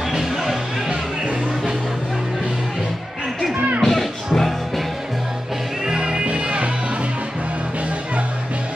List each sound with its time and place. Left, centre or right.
3.8 s music: centre
5.9 s music: right
6.4 s music: right